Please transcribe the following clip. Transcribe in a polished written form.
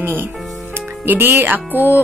Jadi aku